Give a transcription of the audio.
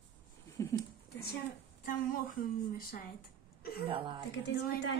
Зачем там мох ему мешает? Да ладно. Так это испытание.